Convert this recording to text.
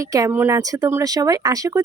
কেমন আছো তোমরা সবাই? আশা করছি।